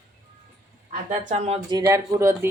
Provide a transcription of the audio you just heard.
আধা চামচ জিরার গুঁড়ো।